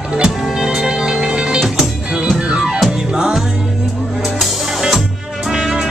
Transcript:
You could be mine.